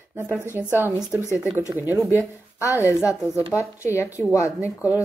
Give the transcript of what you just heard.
Na praktycznie całą instrukcję tego, czego nie lubię, ale za to zobaczcie, jaki ładny kolor.